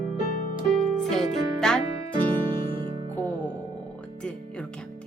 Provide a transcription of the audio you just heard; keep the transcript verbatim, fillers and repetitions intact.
셋 이 단 D 코드 이렇게 하면 돼요.